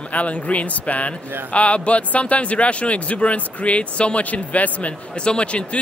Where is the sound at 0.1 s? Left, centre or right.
Left.